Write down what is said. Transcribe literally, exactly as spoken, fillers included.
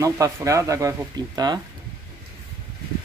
Não tá furada, agora eu vou pintar.